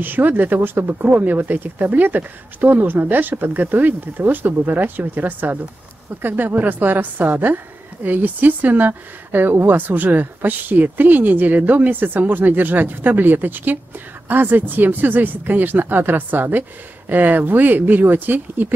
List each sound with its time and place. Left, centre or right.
0.0 s a woman's voice: right